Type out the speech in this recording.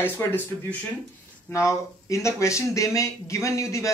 Chi-square distribution. Now in the question they may given you the